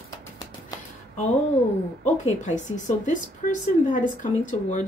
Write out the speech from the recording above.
Oh, okay, Pisces. So this person that is coming towards